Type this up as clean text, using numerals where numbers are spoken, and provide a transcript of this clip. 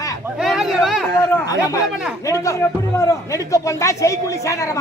ஏய், யாரு அவன்? ஏய், புள்ள பண்ண. எப்படி வரும்? நெடுக்க போந்தா செய்கூலி சேதாரம்.